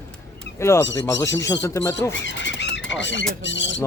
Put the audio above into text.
Ile ona tutaj ma? Z 80 cm? No.